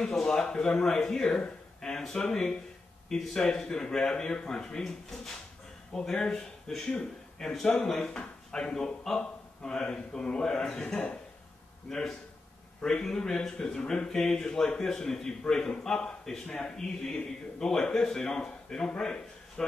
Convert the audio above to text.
A lot because I'm right here, and suddenly he decides he's going to grab me or punch me. Well, there's the shoot, and suddenly I can go up. Oh, he's going away, aren't you? And there's breaking the ribs, because the rib cage is like this, and if you break them up, they snap easy. If you go like this, they don't break. So